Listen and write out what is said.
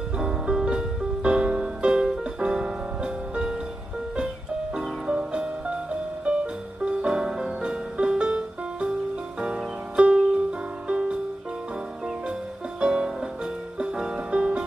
(no speech)